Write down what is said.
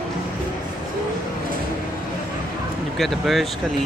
You've got the Burj Khalifa.